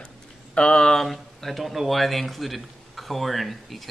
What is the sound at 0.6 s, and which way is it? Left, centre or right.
Speech, centre.